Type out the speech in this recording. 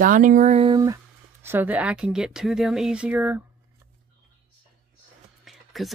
Dining room so that I can get to them easier. Because